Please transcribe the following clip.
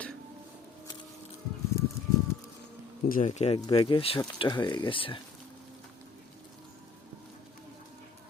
যাকে এক ব্যাগে সবটা হয়ে গেছে।